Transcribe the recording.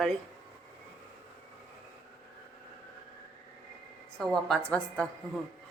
सकाळी 5:15 वाजता.